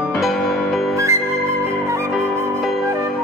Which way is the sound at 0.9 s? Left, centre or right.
Right.